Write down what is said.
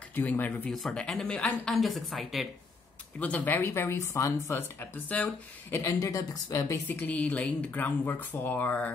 Doing my reviews for the anime. I'm just excited. It was a very, very fun first episode. It ended up basically laying the groundwork for